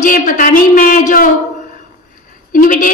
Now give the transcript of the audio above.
मुझे पता नहीं, मैं जो इनविटेशन।